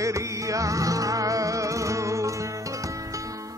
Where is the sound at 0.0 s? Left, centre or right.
Right.